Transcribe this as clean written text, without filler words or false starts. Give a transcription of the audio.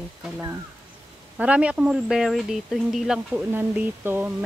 Teka lang. Marami ako mulberry dito. Hindi lang po nandito.